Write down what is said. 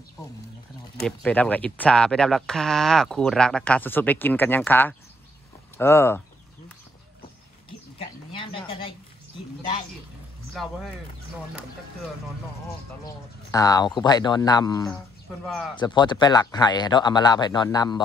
เก็บไปดับกับอิจฉาไปดับแล้วค่ะ คู่รักนะคะ สุดๆ ได้กินกันยังคะ เออ กินกันยามใดก็ได้กินได้ เราบ่ให้นอนนำจักเทื่อ นอนนอกห้องตลอด อ้าว คือบ่ให้นอนนำ เพิ่นว่า เฉพาะจะไปหลักไห้เนาะ อำมาลาบ่ให้นอนนำบ